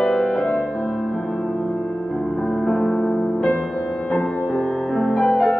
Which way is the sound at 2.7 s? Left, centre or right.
Centre.